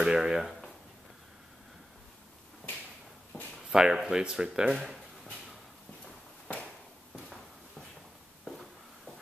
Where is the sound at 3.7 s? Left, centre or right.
Centre.